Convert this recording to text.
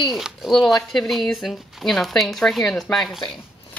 Little activities and, you know, things right here in this magazine.